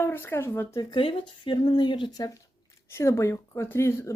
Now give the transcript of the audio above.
Я вам розкажу, от такий от фірменний рецепт сінабонів, котрі.